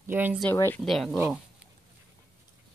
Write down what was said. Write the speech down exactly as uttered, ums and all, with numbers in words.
You're in the right there. Go.